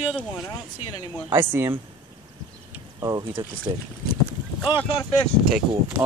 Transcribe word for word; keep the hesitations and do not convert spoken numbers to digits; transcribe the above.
The other one. I don't see it anymore. I see him. Oh, he took the stick. Oh, I caught a fish. Okay, cool. Oh.